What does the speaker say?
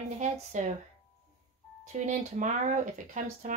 Ahead, so tune in tomorrow if it comes tomorrow.